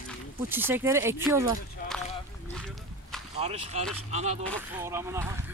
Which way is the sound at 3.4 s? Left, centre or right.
Centre.